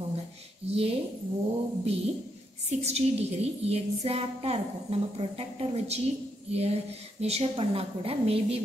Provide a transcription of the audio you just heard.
AOB 60 degree எக்ஸாக்டாக இருக்கும். நம்ம ப்ரொடெக்டர் வச்சு மெஷர் பண்ணால் கூட மேபி.